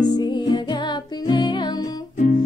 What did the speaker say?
Η αγάπη νέα μου.